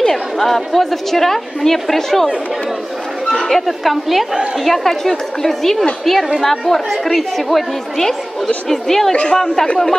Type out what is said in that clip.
Позавчера мне пришел этот комплект, и я хочу эксклюзивно первый набор вскрыть сегодня здесь и сделать вам такой